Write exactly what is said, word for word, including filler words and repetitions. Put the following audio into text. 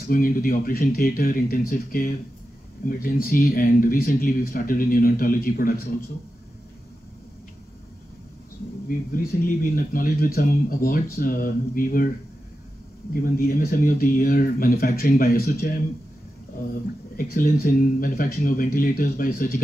Going into the operation theater, intensive care, emergency, and recently we've started in neonatology products also. So we've recently been acknowledged with some awards. Uh, we were given the M S M E of the Year manufacturing by ASSOCHAM, uh, excellence in manufacturing of ventilators by Surgical.